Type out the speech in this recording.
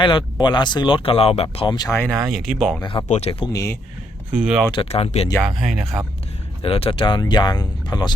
ให้เราเวลาซื้อรถกับเราแบบพร้อมใช้นะ อย่างที่บอกนะครับโปรเจกต์พวกนี้คือเราจัดการเปลี่ยนยางให้นะครับ เดี๋ยวเราจัดการยาง Pilot.